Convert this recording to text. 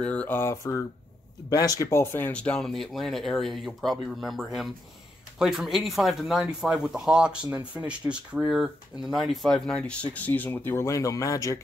For basketball fans down in the Atlanta area, you'll probably remember him. Played from 85 to 95 with the Hawks and then finished his career in the 95-96 season with the Orlando Magic.